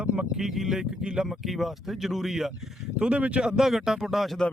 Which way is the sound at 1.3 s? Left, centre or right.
Centre.